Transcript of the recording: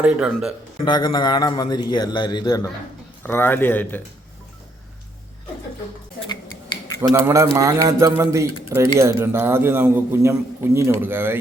മാറിയിട്ടുണ്ട്. ഉണ്ടാക്കുന്ന കാണാൻ വന്നിരിക്കുക എല്ലാവരും. ഇത് കണ്ടോ, റാലിയായിട്ട്. അപ്പം നമ്മുടെ മാങ്ങാ ചമ്മന്തി റെഡി ആയിട്ടുണ്ട്. ആദ്യം നമുക്ക് കുഞ്ഞിന് കൊടുക്കാവേ.